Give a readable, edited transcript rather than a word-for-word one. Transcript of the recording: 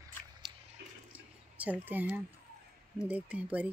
चलते हैं, देखते हैं परी।